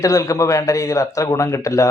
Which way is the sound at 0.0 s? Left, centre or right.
Left.